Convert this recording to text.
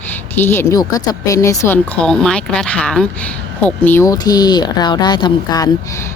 ที่เห็นอยู่ก็จะเป็นในส่วนของไม้กระถาง 6 นิ้วที่เราได้ทำการ